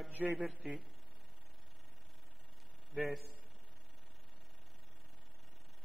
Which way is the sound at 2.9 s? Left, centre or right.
Centre.